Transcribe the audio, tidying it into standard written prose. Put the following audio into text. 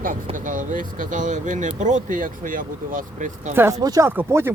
Так сказали, ви сказали, ви не проти, якщо я буду вас Це представляти. спочатку, потім.